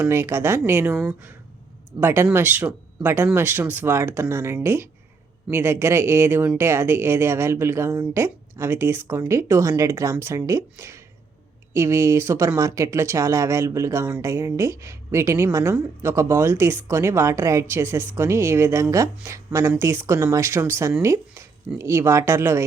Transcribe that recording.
ఉన్నాయి కదా, నేను బటన్ మష్రూమ్స్ వాడుతున్నానండి. మీ దగ్గర ఏది ఉంటే అది, ఏది అవైలబుల్గా ఉంటే అవి తీసుకోండి. 200 గ్రామ్స్ అండి. ఇవి సూపర్ మార్కెట్లో చాలా అవైలబుల్గా ఉంటాయండి. వీటిని మనం ఒక బౌల్ తీసుకొని వాటర్ యాడ్ చేసేసుకొని ఈ విధంగా మనం తీసుకున్న మష్రూమ్స్ అన్నీ ఈ వాటర్లో.